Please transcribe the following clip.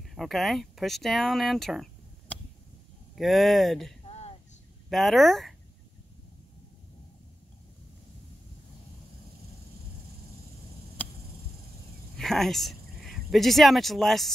Okay, push down and turn. Good. Better. Nice. But you see how much less